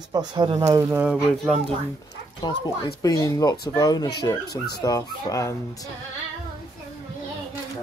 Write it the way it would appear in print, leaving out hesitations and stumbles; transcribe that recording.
This bus had an owner with London Transport. It's been in lots of ownerships and stuff, and.